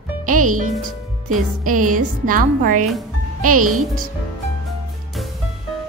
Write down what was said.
8. This is number 8.